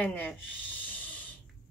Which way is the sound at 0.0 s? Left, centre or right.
Centre.